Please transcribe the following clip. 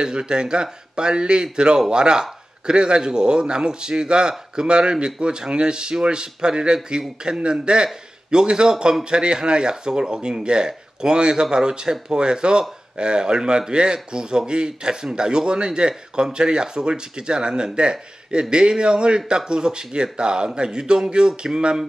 줄 테니까 빨리 들어와라. 그래가지고 남욱 씨가 그 말을 믿고 작년 10월 18일에 귀국했는데 여기서 검찰이 하나 약속을 어긴 게 공항에서 바로 체포해서 얼마 뒤에 구속이 됐습니다. 요거는 이제 검찰이 약속을 지키지 않았는데 4명을 딱 구속시키겠다. 그러니까 유동규, 김만배,